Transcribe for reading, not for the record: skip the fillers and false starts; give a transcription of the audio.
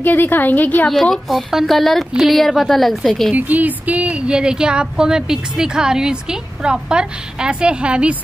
के दिखाएंगे कि आपको open colour clear पता लग सके, क्योंकि इसकी ये देखिए आपको मैं पिक्स दिखा रही हूँ इसकी प्रॉपर ऐसे हैवी।